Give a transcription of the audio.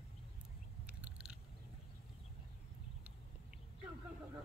Go, go, go, go.